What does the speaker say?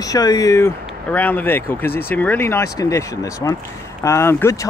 Show you around the vehicle because it's in really nice condition, this one. Good.